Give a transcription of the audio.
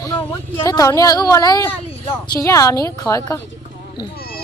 Thế thầu nè ư vào lấy chỉ ra nè khỏi có.